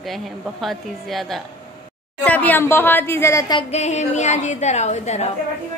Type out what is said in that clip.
गए हैं बहुत ही ज़्यादा। अभी हम बहुत ही ज़्यादा थक गए हैं। मियाँ जी इधर आओ, इधर आओ।